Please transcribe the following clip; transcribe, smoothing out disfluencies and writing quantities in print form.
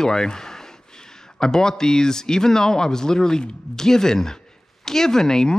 Anyway, I bought these even though I was literally given a